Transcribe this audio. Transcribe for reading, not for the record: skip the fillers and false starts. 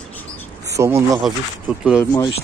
Somunla hafif tutturma.